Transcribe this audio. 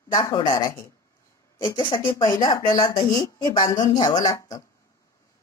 दाखवणार आहे. त्याच्यासाठी पहिलं आपल्याला दही हे बांधून घ्यावं लागतं.